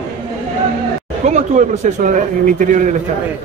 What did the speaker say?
¿Cómo estuvo el proceso en el interior del estadio?